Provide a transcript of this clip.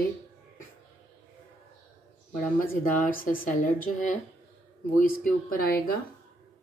बड़ा मज़ेदार सा सैलड जो है वो इसके ऊपर आएगा।